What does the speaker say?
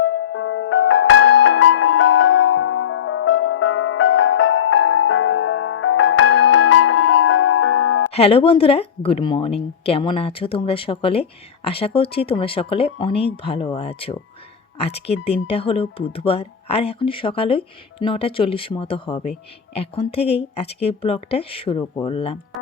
Hello বন্ধুরা, good morning. কেমন আছো তোমরা সকলে? আশা করছি তোমরা সকলে অনেক ভালো আছো। আজকের দিনটা হলো বুধবার, আর এখন সকালে 9:40 মতো হবে। এখন থেকেই আজকের ব্লগটা শুরু করলাম।